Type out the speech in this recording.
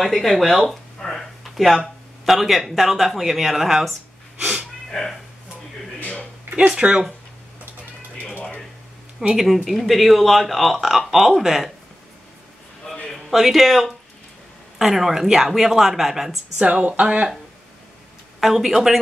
I think I will. All right. Yeah, that'll definitely get me out of the house. Yeah, that'll be a good video. It's true. Video log it. You can video log all of it. Love you. Love you too. I don't know where. Yeah, we have a lot of advents. So I will be opening.